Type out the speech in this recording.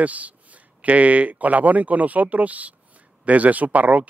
Que colaboren con nosotros desde su parroquia.